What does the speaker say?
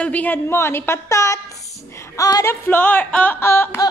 Silbihan mo ni Patats on the floor. Oh, oh, oh.